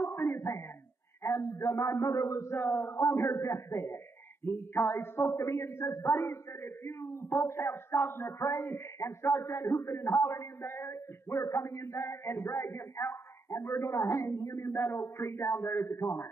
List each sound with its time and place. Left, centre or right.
0.0 s a sound: left
1.2 s a man's voice: left
2.5 s a man's voice: left
4.5 s a man's voice: left
14.7 s a man's voice: left